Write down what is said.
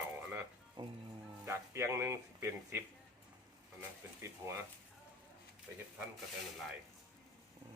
นะ จากเปียงหนึ่งเป็น10นะเป็น10หัว ไปเฮ็ดพันธุ์ก็ได้หลาย